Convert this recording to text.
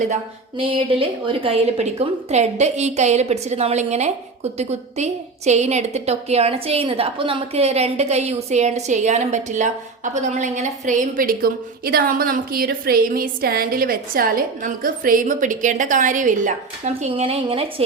ഇതാ നീഡിൽ ഒരു കയ്യിൽ പിടിക്കും, ത്രെഡ് ഈ കയ്യിൽ പിടിച്ചിട്ട് നമ്മളിങ്ങനെ കുത്തി കുത്തി ചെയിൻ എടുത്തിട്ടൊക്കെയാണ് ചെയ്യുന്നത്. അപ്പോൾ നമുക്ക് രണ്ട് കൈ യൂസ് ചെയ്യാണ്ട് ചെയ്യാനും പറ്റില്ല. അപ്പോൾ നമ്മളിങ്ങനെ ഫ്രെയിം പിടിക്കും. ഇതാകുമ്പോൾ നമുക്ക് ഈ ഒരു ഫ്രെയിം ഈ സ്റ്റാൻഡിൽ വെച്ചാൽ നമുക്ക് ഫ്രെയിം പിടിക്കേണ്ട കാര്യമില്ല. നമുക്കിങ്ങനെ ഇങ്ങനെ.